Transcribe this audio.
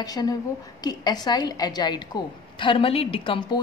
Reaction है वो कि एसाइल एजाइड को थर्मली डिकम्पोज।